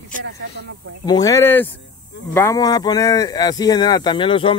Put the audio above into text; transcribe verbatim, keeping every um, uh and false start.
Mujeres, vamos a poner así general, también los hombres.